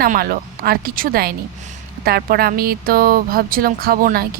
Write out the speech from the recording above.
নামালো, আর কিছু দেয়নি। তারপর আমি তো ভাবছিলাম খাবো না।